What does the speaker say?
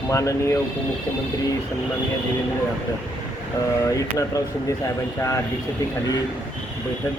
माननीय उपमुख्यमंत्री सन्माननीय देवेंद्र आपलं एकनाथराव शिंदे साहेबांच्या अध्यक्षतेखाली बैठक.